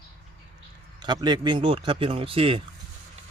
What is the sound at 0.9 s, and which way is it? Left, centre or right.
Speech, centre.